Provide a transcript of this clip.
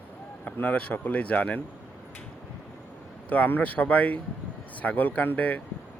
আপনারা সকলেই জানেন। তো আমরা সবাই ছাগলকাণ্ডে।